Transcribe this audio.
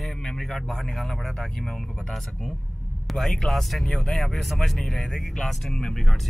Memory card बाहर निकालना पड़ा ताकि मैं उनको बता सकूं भाई क्लास 10 ये होता है। यहाँ पे समझ नहीं रहे थे कि class 10 memory card.